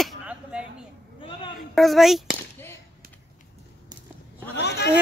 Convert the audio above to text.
भाई।